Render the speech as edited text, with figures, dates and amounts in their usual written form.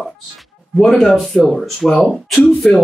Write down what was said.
What about fillers? Well, two fillers.